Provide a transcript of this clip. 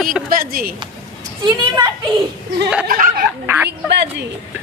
ডিগবাজি। চিনি মাটি। ডিগবাজি।